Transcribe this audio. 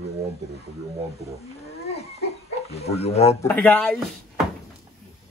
Pakai mantra, pakai mantra. Pakai mantra. Guys.